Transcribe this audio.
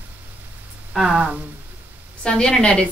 So on the internet it